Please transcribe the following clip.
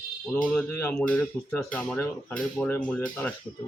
উনি বলবে যে মনিরে খুঁজতে আসছে, আমারে খালি বলে মনিরে তালাশ করতে।